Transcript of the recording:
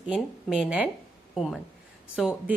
in men and women. So